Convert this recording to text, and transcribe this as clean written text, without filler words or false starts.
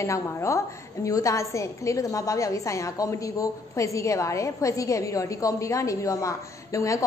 နောက်မှာတော့ အမျိုးသားအဆင့် ကလေးအလုပ်သမားပပျောက်ရေးဆိုင်ရာကော်မတီကို ဖွဲ့စည်းခဲ့ပါတယ်။ ဖွဲ့စည်းခဲ့ပြီးတော့ ဒီကော်မတီကနေပြီးတော့မှ လုပ်ငန်း